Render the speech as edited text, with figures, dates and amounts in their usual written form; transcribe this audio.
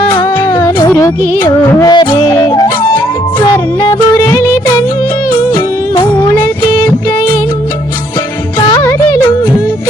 ഉരുകിയോരേ. സ്വർണ്ണമുരളി തൻ മൂളൽ കേൾക്കയൻ കാതിലും.